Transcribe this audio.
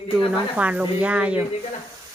ดูน้องควานลงหญ้าอยู่